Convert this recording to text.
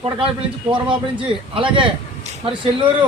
కొడకాలపల్లి నుంచి, కోరబాబు నుంచి, అలాగే మరి సెల్లూరు.